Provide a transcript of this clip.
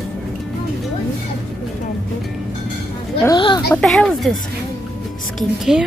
What the hell is this? Skincare?